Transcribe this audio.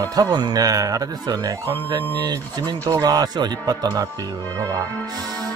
多分ね、あれですよね、完全に自民党が足を引っ張ったなっていうのが。